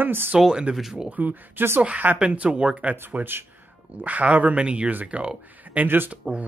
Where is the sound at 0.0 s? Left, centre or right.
Right.